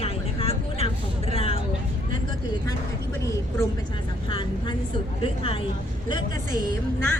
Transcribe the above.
ญ่นะคะ ผู้นำของเรา นั่นก็คือท่านอธิบดีกรมประชาสัมพันธ์ ท่านสุดฤทัยเลิศเกษมณ